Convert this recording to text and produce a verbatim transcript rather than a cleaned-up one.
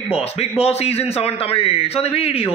Boss Bigg Boss season seven Tamil. So அந்த video.